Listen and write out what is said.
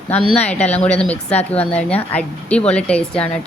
നന്നായിട്ടെല്ലാം കൂടി ഒന്ന് മിക്സാക്കി വന്നു കഴിഞ്ഞാൽ അടിപൊളി ടേസ്റ്റാണ് കേട്ടോ.